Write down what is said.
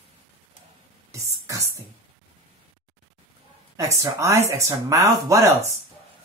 Disgusting. Extra eyes, extra mouth, what else?